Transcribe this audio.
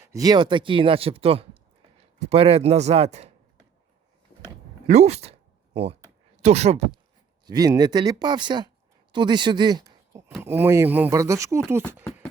Є отакий, начебто, вперед-назад люфт. О, то щоб він не теліпався туди-сюди у моєму бардачку тут.